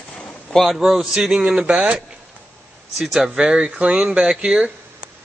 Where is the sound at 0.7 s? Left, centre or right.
Centre.